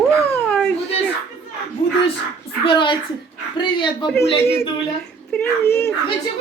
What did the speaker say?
Будеш збирати. Привіт, бабуля, дідуля. Привіт. Ви чого?